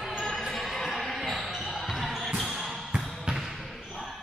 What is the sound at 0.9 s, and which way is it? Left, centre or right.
Basketball bounce, centre.